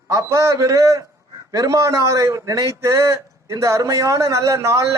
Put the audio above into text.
அப்ப இவரு பெருமானாரை நினைத்து இந்த அருமையான நல்ல நாள்.